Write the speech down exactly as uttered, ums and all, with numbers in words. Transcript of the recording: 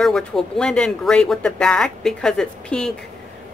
Which will blend in great with the back because it's pink.